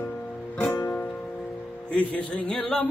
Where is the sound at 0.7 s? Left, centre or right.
Left.